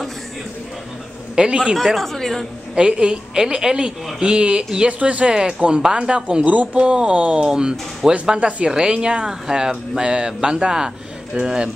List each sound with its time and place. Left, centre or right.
1.3 s a man's voice: centre
1.8 s speech: centre
2.7 s speech: centre
6.4 s speech: right